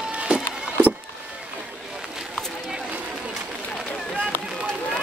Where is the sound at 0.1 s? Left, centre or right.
Right.